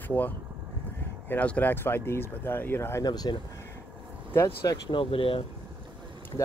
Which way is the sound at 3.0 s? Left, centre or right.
Left.